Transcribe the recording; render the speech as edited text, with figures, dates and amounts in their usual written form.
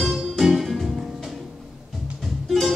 (no speech)